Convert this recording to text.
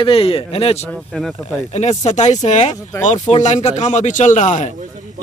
ये NH 27 है और 4 लाइन का काम अभी चल रहा है।